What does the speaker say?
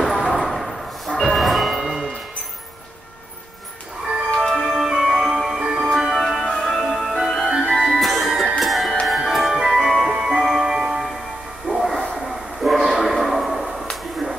ドアが閉まります。